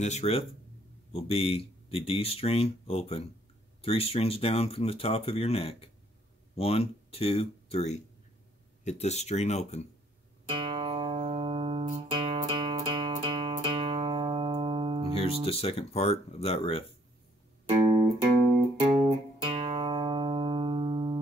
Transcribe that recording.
This riff will be the D string open, 3 strings down from the top of your neck. 1, 2, 3. Hit this string open. And here's the second part of that riff.